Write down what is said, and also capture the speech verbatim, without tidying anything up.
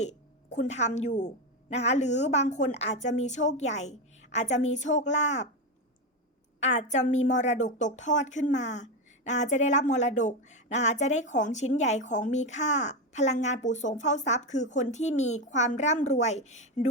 คุณทำอยู่นะคะ หรือบางคนอาจจะมีโชคใหญ่ อาจจะมีโชคลาภ อาจจะมีมรดกตกทอดขึ้นมานะคะจะได้รับมรดกนะคะจะได้ของชิ้นใหญ่ของมีค่า พลังงานปู่โสมเฝ้าทรัพย์ คือคนที่มีความร่ำรวย